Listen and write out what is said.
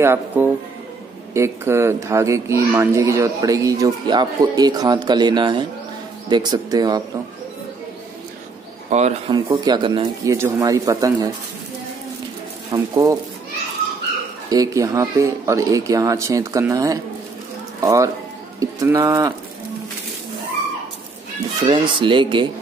आपको एक धागे की मांझे की जरूरत पड़ेगी, जो कि आपको एक हाथ का लेना है, देख सकते हो आप लोग। और हमको क्या करना है कि ये जो हमारी पतंग है, हमको एक यहाँ पे और एक यहाँ छेद करना है और इतना डिफरेंस लेके।